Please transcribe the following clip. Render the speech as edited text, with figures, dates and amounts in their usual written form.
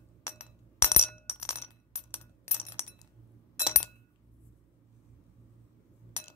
(no speech)